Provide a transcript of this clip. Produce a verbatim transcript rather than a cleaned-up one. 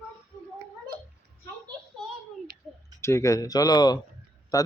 ঠিক আছে, চলো।